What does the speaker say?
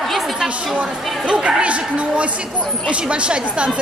Попробуйте еще раз. Руку ближе к носику. Очень большая дистанция.